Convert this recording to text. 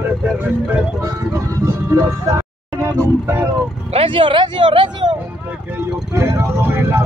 De respeto, los en un pedo. Recio, recio, recio. Que yo quiero doy la.